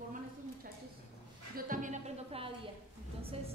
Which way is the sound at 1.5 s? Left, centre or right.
Right.